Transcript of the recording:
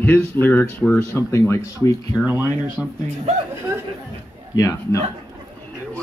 His lyrics were something like Sweet Caroline or something. Yeah, no.